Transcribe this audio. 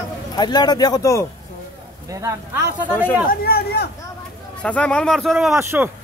কাইল্লা এটা দিয়া কত? 600। চাচা, মাল মারছো রে বা 500।